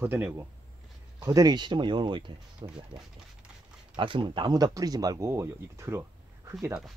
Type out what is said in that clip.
걷어내고, 걷어내기 싫으면 여놓고 이렇게 낙서면 나무다 뿌리지 말고 이렇게 들어. 흙에다가.